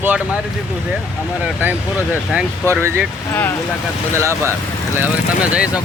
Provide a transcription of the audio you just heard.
Board મારી દીધું છે, અમારો ટાઈમ પૂરો છે. Thanks for visit. મુલાકાત બદલ આભાર. એટલે હવે તમે જઈ શકો.